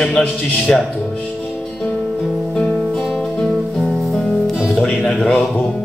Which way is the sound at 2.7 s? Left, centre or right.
Centre.